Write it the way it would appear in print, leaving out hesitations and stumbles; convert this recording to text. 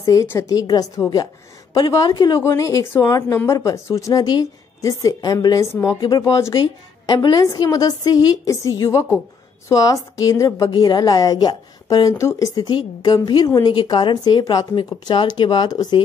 से क्षतिग्रस्त हो गया। परिवार के लोगों ने 108 नंबर पर सूचना दी, जिससे एम्बुलेंस मौके पर पहुंच गई। एम्बुलेंस की मदद से ही इस युवक को स्वास्थ्य केंद्र बघेरा लाया गया, परंतु स्थिति गंभीर होने के कारण से प्राथमिक उपचार के बाद उसे।